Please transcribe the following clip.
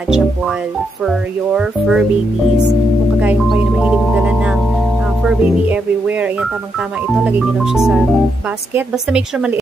Manageable for your fur babies. Kung kagaya ko kayo na mahilig magdala ng fur baby everywhere, ayan, tamang-tama ito. Lagay nyo lang siya sa basket. Basta make sure maliit.